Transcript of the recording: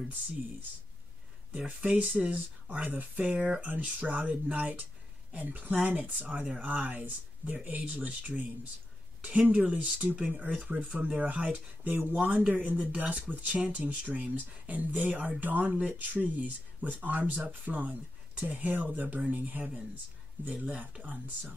Seas. Their faces are the fair, unshrouded night, and planets are their eyes, their ageless dreams. Tenderly stooping earthward from their height, they wander in the dusk with chanting streams, and they are dawn-lit trees with arms upflung to hail the burning heavens they left unsung.